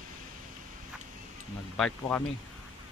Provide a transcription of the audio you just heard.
Nagbike po kami.